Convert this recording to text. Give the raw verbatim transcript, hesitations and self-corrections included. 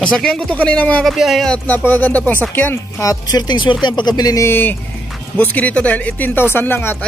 Nasakyan ko to kanina mga kabiyahe at napakaganda pang sakyan. At swerteng swerte ang pagkabili ni Buski dito dahil eighteen thousand lang at